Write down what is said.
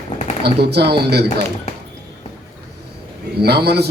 అంత ఉత్సాహం ఉండేది కాదు. నా మనసు.